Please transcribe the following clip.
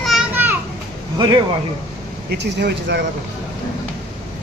अरे वा, हे चीज ठेवायची जागा दाखव.